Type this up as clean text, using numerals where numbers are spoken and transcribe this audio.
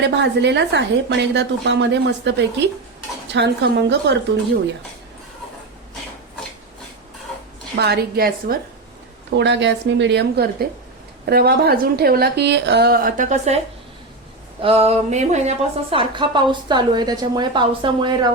भाजलेलाच आहे, पण एकदा तुपामध्ये मस्तपैकी छान खमंग परतून घेऊया. बारीक गॅसवर, थोडा गॅस मी मीडियम करते. रवा भाजून ठेवला की आता कसं आहे, मे महिन्यापासून सारखा पाऊस चालू आहे, त्याच्यामुळे पावसामुळे रवा.